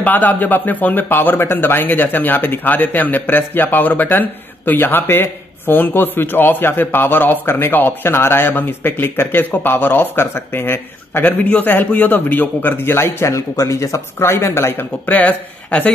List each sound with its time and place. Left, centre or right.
0.0 s a man's voice: left
14.1 s a man's voice: left